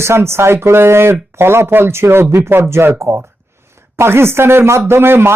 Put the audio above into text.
সাইক্লোনের ফলাফল ছিল বিপর্যয়কর। পাকিস্তানের মাধ্যমে।